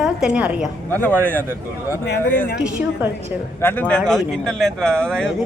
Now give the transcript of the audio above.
തന്നെ അറിയാം. നല്ല വാഴ ഞാൻ തരത്തുള്ളൂ. ടിഷ്യൂ കൾച്ചർ രണ്ടും നേന്ത്രം, അത് കിൻഡൽ നേന്ത്രം, അതായത്.